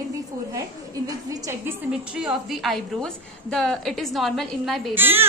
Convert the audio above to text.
The forehead, in which we check the symmetry of the eyebrows. It is normal in my baby.